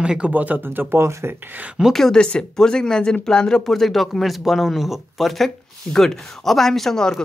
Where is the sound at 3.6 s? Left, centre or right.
Centre.